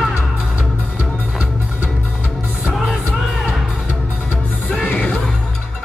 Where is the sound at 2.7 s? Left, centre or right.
Centre.